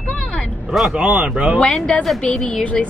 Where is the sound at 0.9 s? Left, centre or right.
Centre.